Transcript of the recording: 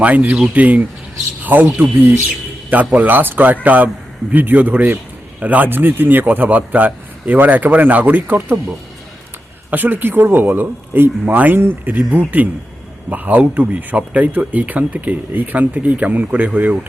Mind rebooting, how to be, তারপর last কয়েকটা video ধরে রাজনীতি নিয়ে কথাবার্তা, এবার একেবারে নাগরিক কর্তব্য। আসলে কি করব বলো, এই মাইন্ড রিবুটিং বা how to B সবটাই তো এইখান থেকেই কেমন করে হয়ে ওঠা।